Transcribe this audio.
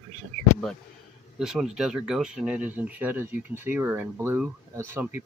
Sure, but this one's Desert Ghost, and it is in shed, as you can see, or in blue, as some people.